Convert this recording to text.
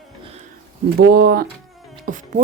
Бо в